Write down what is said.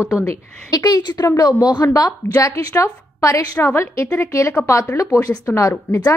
ఇక ఈ చిత్రంలో మోహన్ బాబు, జాకీ ష్రాఫ్, పరేష్ రావల్ ఇతర కీలక పాత్రలు పోషిస్తున్నారు.